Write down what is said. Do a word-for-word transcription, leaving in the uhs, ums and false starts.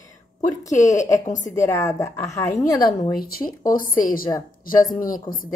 Porque é considerada a rainha da noite, ou seja, jasmim é considerada